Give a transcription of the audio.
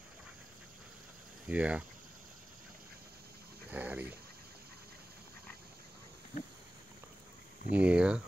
Yeah. Addie. Yeah.